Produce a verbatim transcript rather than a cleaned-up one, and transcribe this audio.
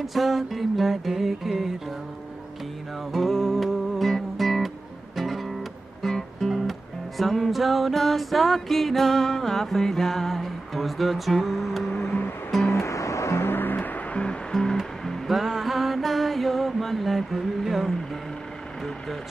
तिमीलाई देखेर किन हो सम्झाउन सकिन आफैलाई खोज्दछु। बहाना यो मनलाई भुल्याउने।